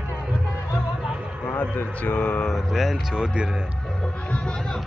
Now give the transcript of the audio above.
मादर चोद, बहन चोद रे।